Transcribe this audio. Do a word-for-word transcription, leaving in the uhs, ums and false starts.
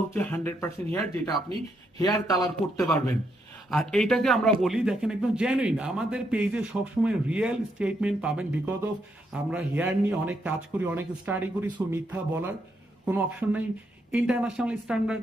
হচ্ছে hundred percent hair, যেটা আপনি হেয়ার কালার করতে পারবেন। আর এইটাকে আমরা বলি, দেখেন একদম জেনুইন, আমাদের পেজে সবসময় রিয়েল স্টেটমেন্ট পাবেন, because of আমরা হেয়ার নিয়ে অনেক কাজ করি, অনেক স্টাডি করি, সো মিথ্যা বলার কোনো অপশন নাই। International standard.